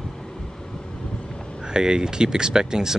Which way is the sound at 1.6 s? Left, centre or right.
Right.